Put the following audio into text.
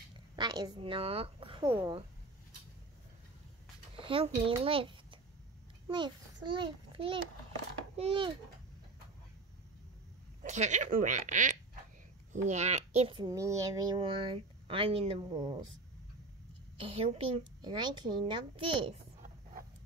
That is not cool. Help me lift. Lift, lift, lift, lift. Cat rat? Yeah, it's me, everyone. I'm in the walls. Helping, and I cleaned up this.